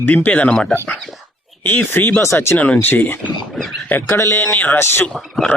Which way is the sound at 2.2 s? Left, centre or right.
Left.